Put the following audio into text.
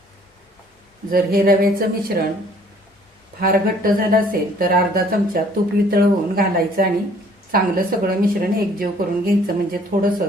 जर हे रव्याचं मिश्रण फार घट्ट झालं असेल तर अर्धा चमचा तूप वितळवून घालायचं आणि चांगलं सगळं मिश्रण एकजीव करून घ्यायचं, म्हणजे थोडंसं.